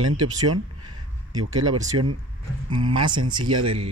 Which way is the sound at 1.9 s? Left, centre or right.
Right.